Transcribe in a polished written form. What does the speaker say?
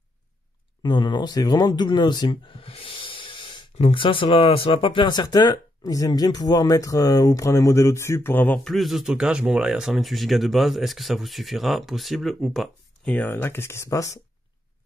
Non, non, non, c'est vraiment double nano SIM. Donc ça va pas plaire à certains. Ils aiment bien pouvoir mettre ou prendre un modèle au-dessus pour avoir plus de stockage. Bon voilà, il y a 128 Go de base. Est-ce que ça vous suffira? Possible ou pas? Et là, qu'est-ce qui se passe?